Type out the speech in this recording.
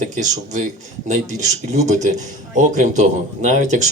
Таке, що ви найбільш любите. Окрім того, навіть якщо.